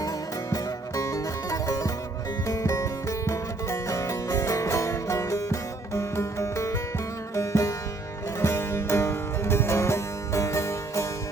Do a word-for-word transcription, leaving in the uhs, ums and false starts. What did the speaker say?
(no speech)